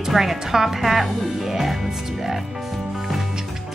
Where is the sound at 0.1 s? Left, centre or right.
Centre.